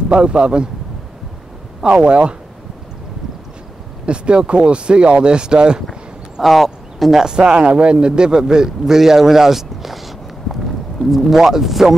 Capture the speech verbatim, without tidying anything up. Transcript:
Both of them. Oh well. It's still cool to see all this though. Oh, and that sign I read in the different video when I was filming.